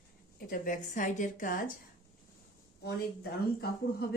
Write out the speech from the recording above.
এটা ব্যাক সাইডের কাজ, অনেক দারুণ কাপড় হবে।